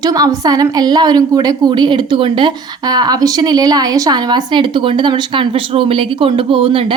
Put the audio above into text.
ഏറ്റവും അവസാനം എല്ലാവരും കൂടെ കൂടി എടുത്തുകൊണ്ട് അവശ്യ നിലയിലായ ഷാനവാസിനെ എടുത്തുകൊണ്ട് നമ്മുടെ കൺഫെഷൻ റൂമിലേക്ക് കൊണ്ടുപോകുന്നുണ്ട്.